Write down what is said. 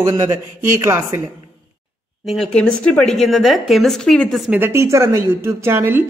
പോകുന്നത് ഈ ക്ലാസ്സിൽ. നിങ്ങൾ കെമിസ്ട്രി പഠിക്കുന്നത് chemistry with Smitha teacher എന്ന യൂട്യൂബ് ചാനലിൽ.